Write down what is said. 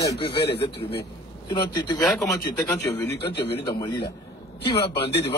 Un peu vers les êtres humains. Sinon, tu verras comment tu étais quand tu es venu dans mon lit là. Qui va bander devant?